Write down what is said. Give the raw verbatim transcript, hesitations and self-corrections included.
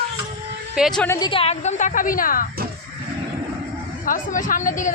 পেছনের দিকে একদম তাকাবি না, সবসময় সামনের দিকে।